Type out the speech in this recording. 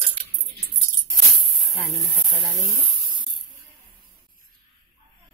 पानी में शक्कर डालेंगे।